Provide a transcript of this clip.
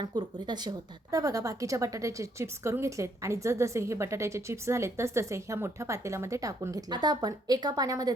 कुरकुरीत असे होतात. आता बघा, बाकीच्या बटाट्याचे चिप्स करून घेतलेत आणि जसजसे हे बटाट्याचे चिप्स झाले तसतसे ह्या मोठ्या पातेल्यामध्ये टाकून घेतले. आता आपण एका पाण्यामध्ये.